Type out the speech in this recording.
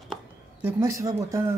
Então, como é que você vai botar